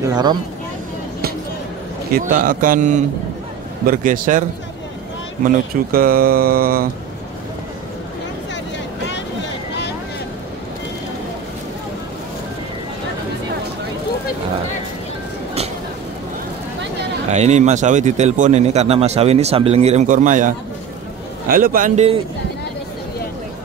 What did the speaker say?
Haram. Kita akan bergeser menuju ke nah, ini Mas Awi ditelepon ini karena Mas Awi ini sambil ngirim kurma ya. Halo Pak Andi.